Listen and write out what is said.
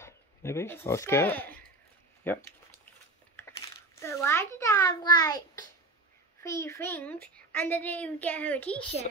Maybe? It's or a skirt. Yep. But why did I have like three things and I didn't even get her a t-shirt?